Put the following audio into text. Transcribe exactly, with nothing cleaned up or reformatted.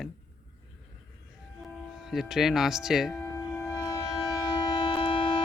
যে ট্রেন আসছে।